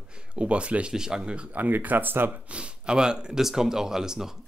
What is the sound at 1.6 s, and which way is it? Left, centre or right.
Speech, right.